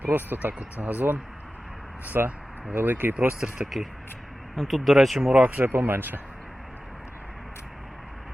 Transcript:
Просто так от газон, все, великий простір такий. Ну, тут, до речі, мурах вже поменше.